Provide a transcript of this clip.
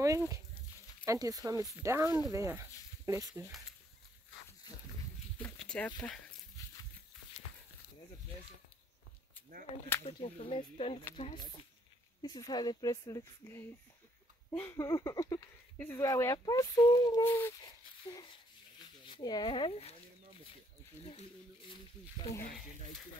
Going. Auntie's home is down there. Let's go. Napita hapa. Auntie's putting for me stone pass. This is how the place looks, guys. This is where we are passing. Yeah.